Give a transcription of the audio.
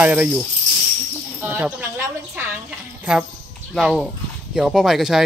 อะไรอยู่ นะครับ กำลังเล่าเรื่องช้างค่ะ ครับ เราเกี่ยวกับพ่อไผ่กระชัย